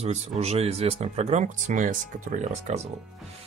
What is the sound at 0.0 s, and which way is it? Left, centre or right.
Speech, centre.